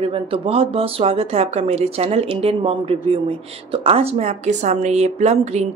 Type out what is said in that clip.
Everyone, तो बहुत बहुत स्वागत है आपका मेरे channel Indian mom review में। तो आज मैं आपके सामने ये प्लम ग्रीन।